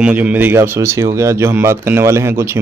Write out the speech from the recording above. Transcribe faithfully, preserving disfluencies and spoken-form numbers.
मुझे उम्मीद है कि आप सभी सही हो गया। आज जो हम बात करने वाले हैं कुछ।